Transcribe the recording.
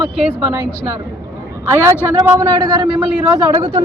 Case బనాయించినారు. అయ్యా చంద్రబాబు నాయుడు గారు, మిమ్మల్ని ఈరోజు అడుగుతున్నా.